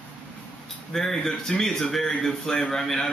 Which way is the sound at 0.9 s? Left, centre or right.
Centre.